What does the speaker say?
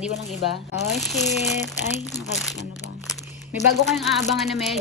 Di walang iba. Oh, shit. Ay, ano ba? May bago kayong aabangan na.